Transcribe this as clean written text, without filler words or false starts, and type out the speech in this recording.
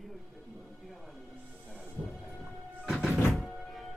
(no speech)